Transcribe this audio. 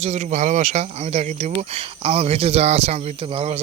যতটুকু ভালোবাসা আমি তাকে দেবো, আমার ভিতরে যা আছে আমার ভিতরে ভালোবাসা।